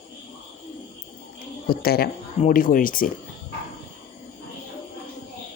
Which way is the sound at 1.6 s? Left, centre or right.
Left.